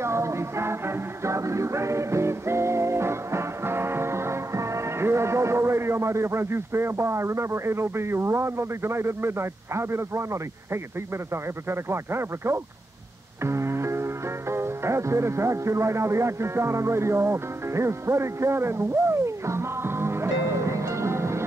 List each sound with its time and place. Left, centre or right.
0.0 s music: right
11.7 s speech: right
13.4 s music: right